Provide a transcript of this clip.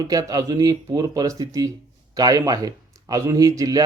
तालुक्यात अजूनही पूर परिस्थिती कायम आहे. अजूनही जिल्ह्यात.